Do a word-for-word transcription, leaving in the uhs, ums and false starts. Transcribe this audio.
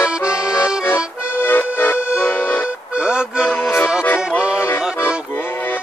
Как грустно туманно кругом.